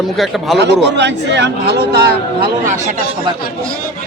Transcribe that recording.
মুখে একটা ভালো গরু। গরু আনছে, এখন ভালো দাম, ভালো আশাটা সবাই করতেছে।